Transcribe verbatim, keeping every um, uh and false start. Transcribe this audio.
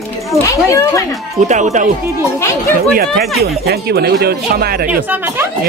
उता उता ऊ उया thank you thank you भने उ त्यो समाएर यो।